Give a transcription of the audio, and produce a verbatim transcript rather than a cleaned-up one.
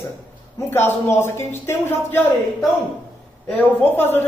No caso nosso aqui, a gente tem um jato de areia. Então, eu vou fazer o